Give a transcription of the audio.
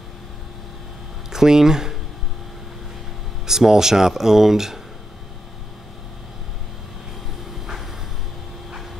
Clean, small shop owned.